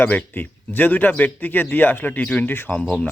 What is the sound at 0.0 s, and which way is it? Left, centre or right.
Speech, left.